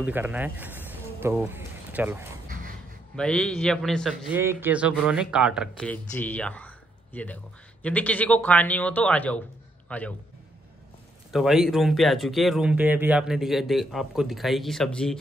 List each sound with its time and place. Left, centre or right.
0.0 s speech: centre
2.4 s a sound: right
3.2 s a man's voice: centre
11.3 s a man's voice: centre